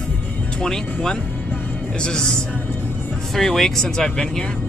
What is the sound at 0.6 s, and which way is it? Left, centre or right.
Speech, centre.